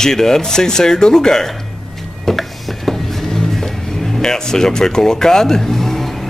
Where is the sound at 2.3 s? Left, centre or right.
Centre.